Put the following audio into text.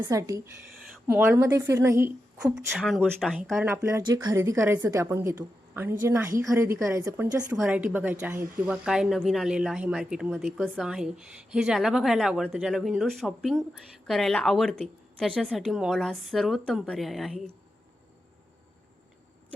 साठी मॉलमध्ये फिरणं ही खूप छान गोष्ट आहे, कारण आपल्याला जे खरेदी करायचं ते आपण घेतो आणि जे नाही खरेदी करायचं पण जस्ट व्हरायटी बघायची आहेत किंवा काय नवीन आलेलं आहे मार्केटमध्ये, कसं आहे, हे ज्याला बघायला आवडतं, ज्याला विंडो शॉपिंग करायला आवडते, त्याच्यासाठी मॉल हा सर्वोत्तम पर्याय आहे.